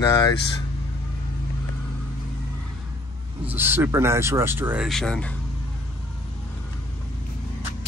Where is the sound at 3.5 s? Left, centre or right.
Centre.